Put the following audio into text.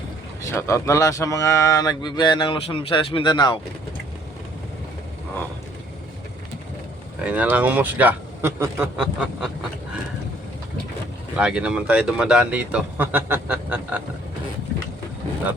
Shout out na lang sa mga nagbibiyahe ng Luzon, Visayas, Mindanao. Oh. Kayo na lang umusga. Lagi naman tayo dumadaan dito. Shout